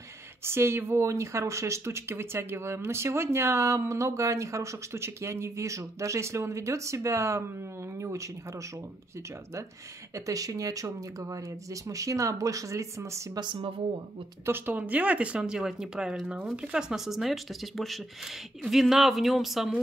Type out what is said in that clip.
Все его нехорошие штучки вытягиваем. Но сегодня много нехороших штучек я не вижу. Даже если он ведет себя не очень хорошо сейчас, да, это еще ни о чем не говорит. Здесь мужчина больше злится на себя самого. Вот то, что он делает, если он делает неправильно, он прекрасно осознает, что здесь больше вина в нем самом.